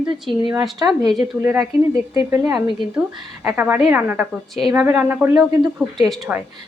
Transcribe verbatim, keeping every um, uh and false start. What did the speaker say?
চিংড়ি মাছটা ভেজে তুলে রাখিনি, দেখতেই পেলে আমি কিন্তু একেবারেই রান্নাটা করছি। এইভাবে রান্না করলেও কিন্তু খুব টেস্ট হয়।